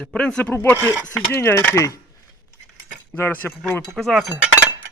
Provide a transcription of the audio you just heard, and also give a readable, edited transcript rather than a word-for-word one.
Принцип роботи сидіння який? Зараз я попробую показати.